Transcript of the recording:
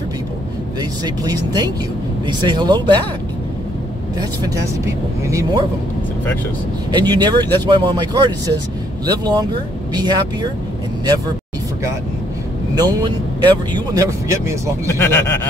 People. They say please and thank you. They say hello back. That's fantastic people. We need more of them. It's infectious. And you never, that's why I'm on my card. It says, live longer, be happier, and never be forgotten. No one ever, you will never forget me as long as you live.